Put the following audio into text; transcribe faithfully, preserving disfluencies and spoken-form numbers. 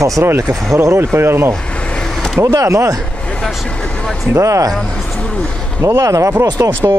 С роликов руль повернул. Ну да, но... Это ошибка пилотирования. Да. Ну ладно, вопрос в том, что